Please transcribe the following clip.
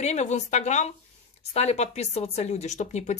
Время в Инстаграм стали подписываться люди, чтобы не потерять.